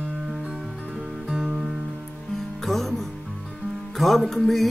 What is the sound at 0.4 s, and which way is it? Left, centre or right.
Music, right.